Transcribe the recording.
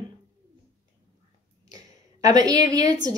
Aber ehe wir zu